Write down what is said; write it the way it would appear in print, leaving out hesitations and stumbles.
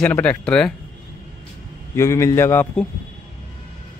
पे ट्रैक्टर है, ये भी मिल जाएगा आपको।